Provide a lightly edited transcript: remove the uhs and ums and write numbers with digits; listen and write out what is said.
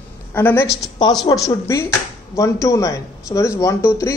And the next password should be 129. So that is 123.